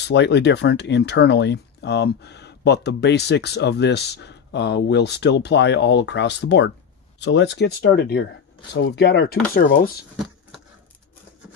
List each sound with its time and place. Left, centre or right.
0.0 s speech: left